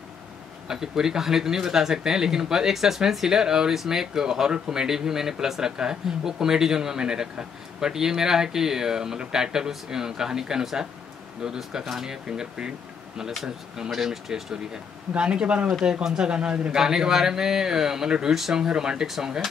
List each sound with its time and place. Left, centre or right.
0.7 s speech: centre
13.8 s speech: centre; by 15.7 s right
15.8 s speech: centre
16.3 s speech: right
16.7 s speech: centre